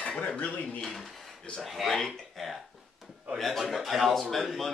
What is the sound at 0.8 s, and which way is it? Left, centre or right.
A man's voice, centre.